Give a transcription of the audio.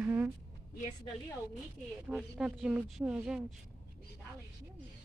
E esse dali, ó, o Mickey, Olha o tanto de mudinha, gente. Ele dá leite mesmo.